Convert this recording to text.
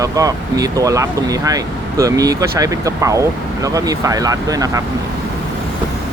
แล้วก็มีตัวรับตรงนี้ให้ เผื่อมีก็ใช้เป็นกระเป๋า แล้วก็มีสายรัดด้วยนะครับ